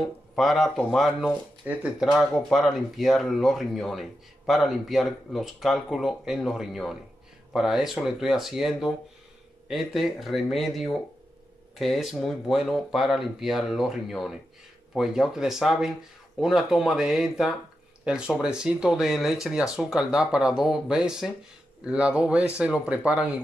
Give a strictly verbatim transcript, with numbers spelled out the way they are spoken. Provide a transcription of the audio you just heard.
Para tomarnos este trago para limpiar los riñones, para limpiar los cálculos en los riñones. Para eso le estoy haciendo este remedio que es muy bueno para limpiar los riñones. Pues ya ustedes saben, una toma de esta, el sobrecito de leche de azúcar da para dos veces. Las dos veces lo preparan.